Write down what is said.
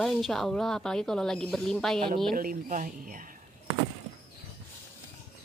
Insya Allah, apalagi kalau lagi berlimpah ya, Kalau Nin. Berlimpah, iya.